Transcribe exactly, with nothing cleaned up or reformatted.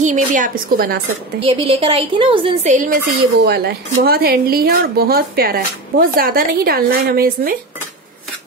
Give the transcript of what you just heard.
घी में भी आप इसको बना सकते हैं। ये भी लेकर आई थी ना उस दिन सेल में से, ये वो वाला है। बहुत हैंडली है और बहुत प्यारा है। बहुत ज्यादा नहीं डालना है हमें इसमें।